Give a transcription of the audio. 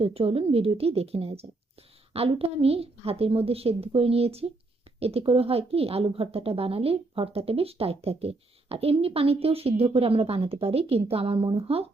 তো চলুন ভিডিওটি দেখে নেওয়া যাক। আলুটা আমি ভাতের মধ্যে সেদ্ধ করে নিয়েছি। এতে করে হয় কি, আলু ভর্তাটা বানালে ভর্তাটা বেশ টাইট থাকে। আর এমনি পানিতেও সিদ্ধ করে আমরা বানাতে পারি, কিন্তু আমার মনে হয়